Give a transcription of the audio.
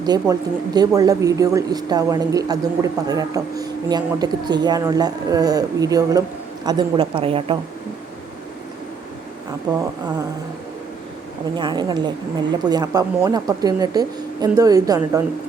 ഇതേപോലുള്ള വീഡിയോകൾ ഇഷ്ടമാവുകയാണെങ്കിൽ അതും കൂടി പറയാം കേട്ടോ. ഇനി അങ്ങോട്ടേക്ക് ചെയ്യാനുള്ള വീഡിയോകളും അതും കൂടെ പറയാം കേട്ടോ. അപ്പോൾ ഞാൻ കണ്ടില്ലേ മെല്ലെ പുതിയ, അപ്പോൾ മോൻ അപ്പുറത്ത് നിന്നിട്ട് എന്തോ എഴുതാണ് കേട്ടോ.